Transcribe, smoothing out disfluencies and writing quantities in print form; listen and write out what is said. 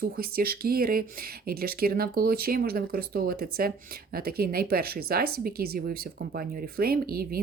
Сухості шкіри, і для шкіри навколо очей можна використовувати. Це такий найперший засіб, який з'явився в компанії Oriflame, і він